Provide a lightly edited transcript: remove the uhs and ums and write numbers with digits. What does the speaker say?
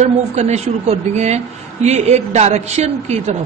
Move करने शुरू कर दिए हैं, ये एक डायरेक्शन की तरफ।